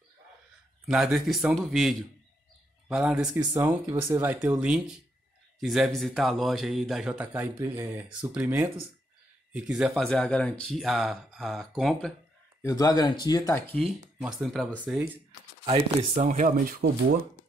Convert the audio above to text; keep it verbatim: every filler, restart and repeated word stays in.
Na descrição do vídeo. Vai lá na descrição que você vai ter o link. Quiser visitar a loja aí da J K é, Suprimentos e quiser fazer a garantia, a, a compra, eu dou a garantia, tá aqui mostrando pra vocês. A impressão realmente ficou boa.